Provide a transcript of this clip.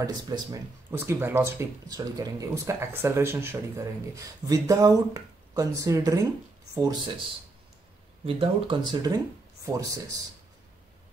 Displacement, उसकी velocity study करेंगे, उसका एक्सेलरेशन स्टडी करेंगे, without considering forces, without considering forces.